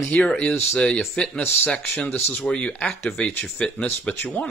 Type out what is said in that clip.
Here is a fitness section. This is where you activate your fitness, but you want